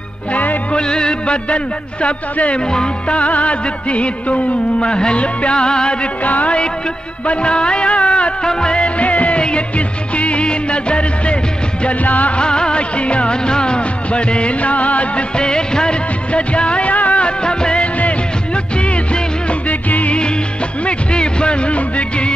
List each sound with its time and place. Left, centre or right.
0.3 s music: left
0.7 s speech: left
2.7 s music: centre
3.2 s music: left
6.2 s music: left
7.2 s music of bollywood: left
8.5 s music: centre; by 9.4 s left
9.4 s music of bollywood: left
12.0 s music: left
12.4 s music of bollywood: left
17.4 s music of bollywood: left
18.8 s music: left
19.7 s music: left
20.8 s music: left